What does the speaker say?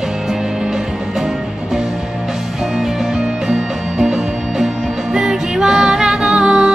麦わらの。